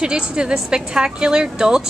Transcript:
Introduce you to the spectacular Dolce.